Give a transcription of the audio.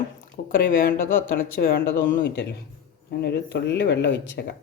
Cookery വേണ്ടതോ തിളച്ച് വേണ്ടതോ ഒന്നുമില്ലല്ലോ. ഞാനൊരു തുള്ളി വെള്ളം ഒഴിച്ചേക്കാം.